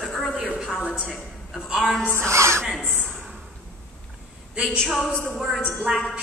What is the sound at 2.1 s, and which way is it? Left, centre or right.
Speech, right.